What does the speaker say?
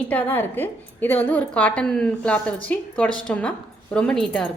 நீட்டாக தான் இருக்குது. இதை வந்து ஒரு காட்டன் கிளாத்தை வச்சு தொடச்சிட்டோம்னா ரொம்ப நீட்டாக இருக்கும்.